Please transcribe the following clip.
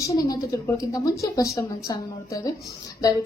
ಏನಂತ ತಿಳ್ಕೊಳ್ಳೋಕ್ಕಿಂತ ಮುಂಚೆ first time ನನ್ನ ಚಾನಲ್ ನೋಡ್ತಾ ಇದ್ರೆ ದಯವಿಟ್ಟು.